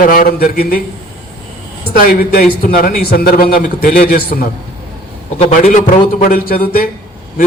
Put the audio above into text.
రావడం జరిగింది. స్థాయి విద్య ఇస్తున్నారని ఈ సందర్భంగా మీకు తెలియజేస్తున్నారు. ఒక బడిలో ప్రభుత్వ బడులు చదివితే మీరు.